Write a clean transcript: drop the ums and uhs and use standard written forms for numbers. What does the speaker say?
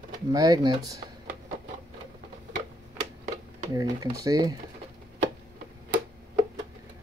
Magnets. Here you can see.